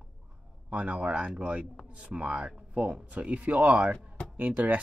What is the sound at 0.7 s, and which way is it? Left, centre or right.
Speech, right.